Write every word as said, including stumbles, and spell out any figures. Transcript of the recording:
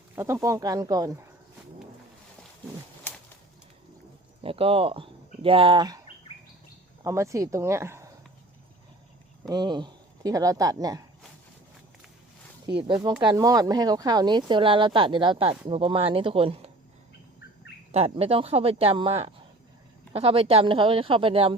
เราต้องป้องกันก่อน แล้วก็ยา เอามาฉีดตรงเนี้ย นี่ที่เราตัดเนี่ย ฉีดไปป้องกันมอดไม่ให้เขาเข้านี่เวลาเราตัดเดี๋ยวเราตัดประมาณนี้ทุกคน ตัดไม่ต้องเข้าไปจำมาก ถ้าเข้าไปจำเนี่ยเขาก็จะเข้าไปจำ